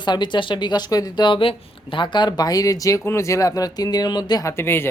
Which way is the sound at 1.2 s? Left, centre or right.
Left.